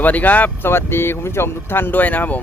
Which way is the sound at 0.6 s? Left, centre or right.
Left.